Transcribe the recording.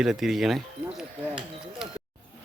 എത്തിയിരിക്കുകയാണ്.